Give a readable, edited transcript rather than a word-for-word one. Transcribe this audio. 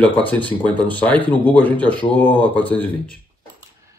A 450 no site, no Google a gente achou a 420.